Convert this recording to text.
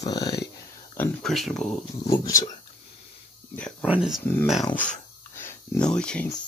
A unquestionable loser that run his mouth. No, he can't.